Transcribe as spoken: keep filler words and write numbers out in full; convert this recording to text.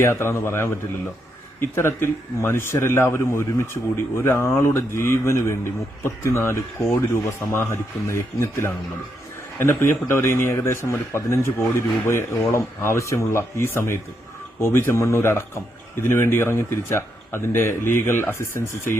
യാത്ര എന്ന് പറയാൻ പറ്റില്ലല്ലോ. ഇത്തരത്തിൽ മനുഷ്യരെല്ലാവരും ഒരുമിച്ച് കൂടി ഒരാളുടെ ജീവന് വേണ്ടി മുപ്പത്തിനാല് കോടി രൂപ സമാഹരിക്കുന്ന യജ്ഞത്തിലാണുള്ളത്. എന്റെ പ്രിയപ്പെട്ടവരെ, ഇനി ഏകദേശം ഒരു പതിനഞ്ച് കോടി രൂപയോളം ആവശ്യമുള്ള ഈ സമയത്ത് ബോബി ചെമ്മണ്ണൂരടക്കം ഇതിനുവേണ്ടി ഇറങ്ങിത്തിരിച്ച, അതിന്റെ ലീഗൽ അസിസ്റ്റൻസ് ചെയ്യുന്ന.